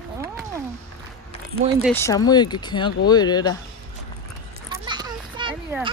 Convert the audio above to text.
མོ་ཨིན་དེ་ཞྭ་མོ་ཡོད་ཀྱི་གྱོན་ཡ་དགོས་ཡོད་རེད་ར། ཨ་ནི་ཡ།